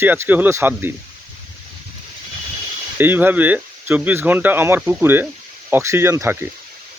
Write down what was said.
আজকে হলো 7 দিন। এইভাবে 24 ঘন্টা আমার পুকুরে অক্সিজেন থাকে।